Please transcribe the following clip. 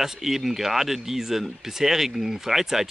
Dass eben gerade diese bisherigen Freizeit